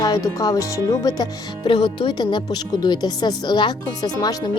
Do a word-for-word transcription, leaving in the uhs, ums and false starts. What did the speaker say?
До кави, що любите, приготуйте, не пошкодуйте. Все легко, все смачно.